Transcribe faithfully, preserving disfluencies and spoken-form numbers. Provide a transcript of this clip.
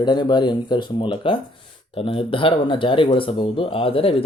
ಎರಡನೇ ಬಾರಿ ಅಂಗೀಕರಿಸುವ ಮೂಲಕ ತನ್ನ ನಿರ್ಧಾರವನ್ನು ಜಾರಿಗೊಳಿಸಬಹುದು. ಆದರೆ.